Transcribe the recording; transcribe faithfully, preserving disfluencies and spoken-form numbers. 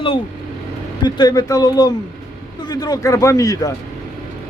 Під той металолом, ну, відро карбаміда.